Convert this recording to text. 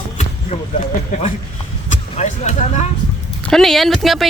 Ayos nga sana. Ano yan? Ba't nga pa?